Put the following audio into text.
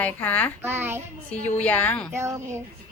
คะ ไป See you ยัง ลง